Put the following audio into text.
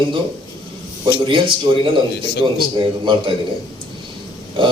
ಒಂದು ರಿಯಲ್ ಸ್ಟೋರಿನ ನಾನು ತೆಗೆದು ಒಂದು ಇದು ಮಾಡ್ತಾ ಇದ್ದೀನಿ.